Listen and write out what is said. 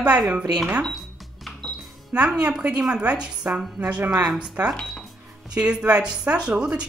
Добавим время. Нам необходимо 2 часа. Нажимаем старт. Через 2 часа желудочки.